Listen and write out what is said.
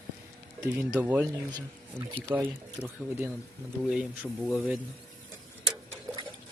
Ти він довольний вже, він тікає, трохи води надули їм, щоб було видно.